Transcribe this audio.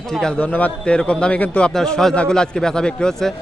ঠিক আছে, ধন্যবাদ। তো এরকম দামে কিন্তু আপনার সজনাগুলো আজকে বেচা বিক্রি হচ্ছে।